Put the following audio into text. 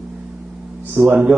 ส่วนโย